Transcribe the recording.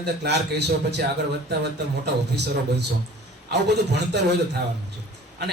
અંદર ક્લાર્ક હશો, પછી આગળ વધતા વધતા મોટા ઓફિસરો બનશો. આવું બધું ભણતર હોય તો થવાનું છે. અને